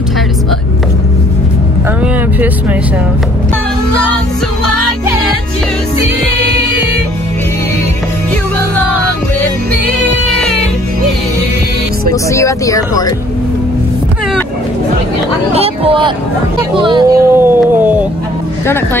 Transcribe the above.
I'm tired as fuck. I'm gonna piss myself. Belong, so why can't you see? You belong with me. We'll see you at the airport. Airport. Airport. Oh. Donut.